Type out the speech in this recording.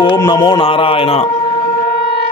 ఓం నమో Narayana.